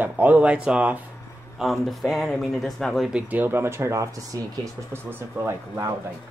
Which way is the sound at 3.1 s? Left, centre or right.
Centre.